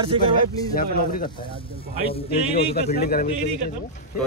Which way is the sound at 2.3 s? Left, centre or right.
Left.